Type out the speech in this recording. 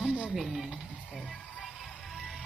Lamborghini instead.